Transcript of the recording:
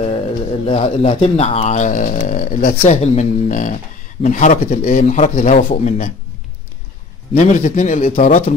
اللي هتمنع، اللي هتسهل من حركة الايه، من حركة الهواء فوق منها. نمرة 2 الإطارات.